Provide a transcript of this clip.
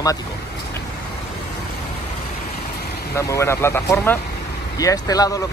Automático. Una muy buena plataforma. Y a este lado lo que